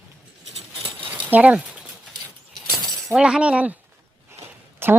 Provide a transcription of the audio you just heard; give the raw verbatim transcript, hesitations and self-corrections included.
여름 올 한 해는.